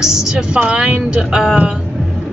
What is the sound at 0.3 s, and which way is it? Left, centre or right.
Speech, centre.